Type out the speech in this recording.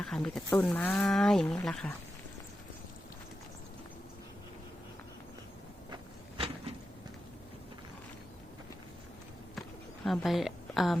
ค่ะมีแต่ต้นไม้อย่างนี้แหละค่ะ ใบ